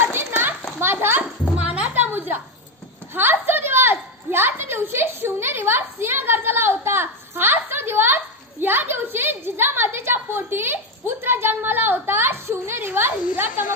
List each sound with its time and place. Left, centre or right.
0.3 s children playing: right
1.6 s music: centre
2.0 s a sound: right
3.2 s a woman's voice: right